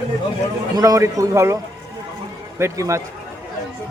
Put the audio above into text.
মোটামুটি খুবই ভালো ভেটকি মাছ।